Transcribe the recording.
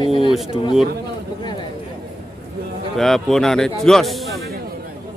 Wis dhuwur. Babonane jos.